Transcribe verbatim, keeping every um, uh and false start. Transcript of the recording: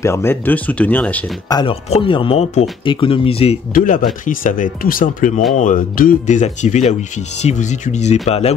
Permettre de soutenir la chaîne. Alors premièrement, pour économiser de la batterie, ça va être tout simplement de désactiver la Wi-Fi. Si vous n'utilisez pas la